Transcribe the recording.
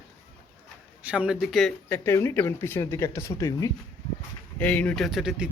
সামনের দিকে একটা ইউনিট এবং পিছনের দিকে একটা ছোটো ইউনিট। এই ইউনিট হচ্ছে একটা।